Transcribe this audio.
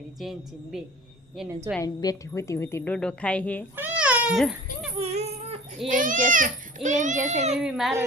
જૈન બે એને જો અહીં બેઠી હોતી હોતી ડોડો ખાય છે. જો એ એમ કે છે, મમ્મી, મારો.